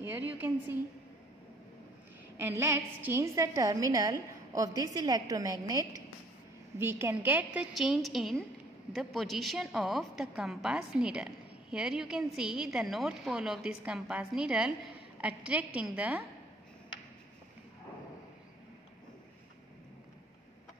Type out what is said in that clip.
Here you can see. And let's change the terminal of this electromagnet. We can get the change in the position of the compass needle. Here you can see the north pole of this compass needle attracting the